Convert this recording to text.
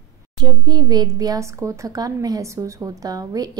जब भी वेद व्यास को थकान महसूस होता, वे।